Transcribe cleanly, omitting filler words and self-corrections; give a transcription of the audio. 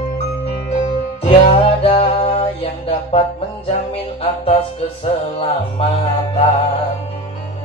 Tiada yang dapat menjamin atas keselamatan.